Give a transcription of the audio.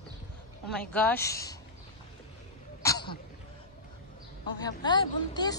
Oh my gosh. Oh, ay, buntis.